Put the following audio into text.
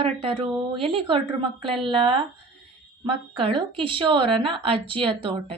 ಹೊರಟರು. ಎಲ್ಲಿಗೆ ಹೊರಟರು ಮಕ್ಕಳೆಲ್ಲ? ಮಕ್ಕಳು ಕಿಶೋರನ ಅಜ್ಜಿಯ ತೋಟ.